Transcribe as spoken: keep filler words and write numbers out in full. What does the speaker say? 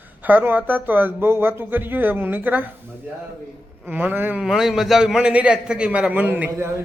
સારું હતા તો આજ બહુ વાતું કરી ગયું હું નીકળ્યા. મજા આવી. મને મને મજા આવી, મને નિરાશ થઈ ગઈ મારા મનની. મજા આવી.